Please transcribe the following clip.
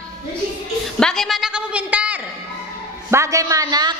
Bagaimana kamu pintar? Bagaimana?